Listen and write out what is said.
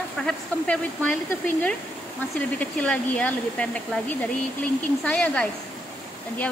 Perhaps compare with my little finger, masih lebih kecil lagi ya, lebih pendek lagi dari kelingking saya guys. Dan dia.